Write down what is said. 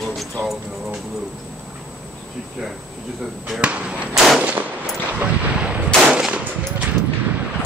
Little tall and a little blue. She just has barely.